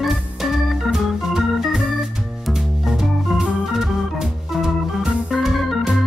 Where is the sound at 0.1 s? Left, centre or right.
Centre.